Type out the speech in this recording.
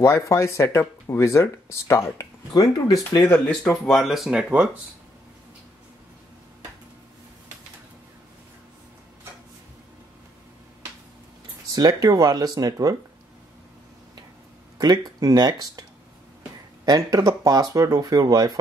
Wi-Fi setup wizard start. It's going to display the list of wireless networks. Select your wireless network. Click next. Enter the password of your Wi-Fi.